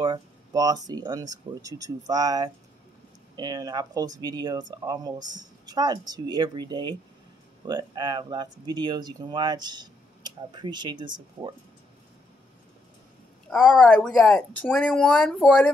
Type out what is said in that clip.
Bossy underscore 225. And I post videos almost try to every day. But I have lots of videos you can watch. I appreciate the support. All right, we got 21, 45.